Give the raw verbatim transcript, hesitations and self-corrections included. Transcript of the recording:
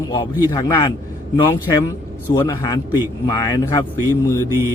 ออกไปที่ทางด้านน้องแชมป์สวนอาหารปีกไม้นะครับ ฝีมือดี